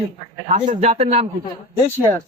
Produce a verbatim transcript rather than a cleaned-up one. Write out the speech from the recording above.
হাঁসের জাতের নাম কি? দেশি হাঁস।